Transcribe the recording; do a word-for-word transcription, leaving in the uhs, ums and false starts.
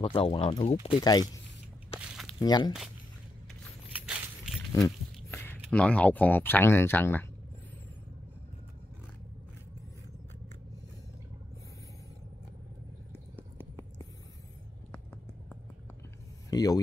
Bắt đầu là nó rút cái cây nhánh. Ừ. Nổi hột hột săn săn săn nè. Ví dụ.